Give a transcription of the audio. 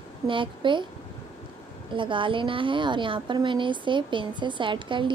नेक पे लगा लेना है। और यहाँ पर मैंने इसे पिन से सेट कर लिया।